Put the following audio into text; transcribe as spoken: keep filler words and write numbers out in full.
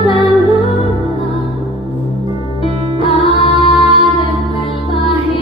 Denna natt är det själva.